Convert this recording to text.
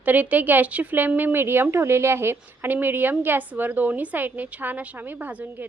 तर इथे गॅसची फ्लेम मी मीडियम ठेवलेली आहे आणि मीडियम गॅसवर दोन्ही साईडने छान अशा मी भाजून घेत.